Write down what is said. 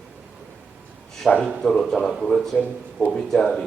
সাহিত্য রচনা করেছেন, কবিতা।